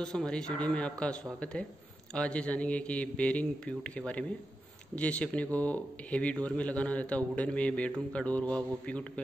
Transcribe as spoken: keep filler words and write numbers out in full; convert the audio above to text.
दोस्तों, हमारी इस वीडियो में आपका स्वागत है। आज ये जानेंगे कि बेरिंग प्यूट के बारे में। जैसे अपने को हेवी डोर में लगाना रहता है, वुडन में बेडरूम का डोर हुआ वो प्यूट पे।